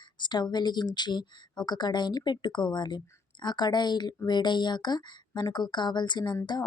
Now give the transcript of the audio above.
Stove వెలిగించి ఒక కడాయిని పెట్టుకోవాలి. ఆ కడాయి వేడయ్యాక మనకు కావలసినంత.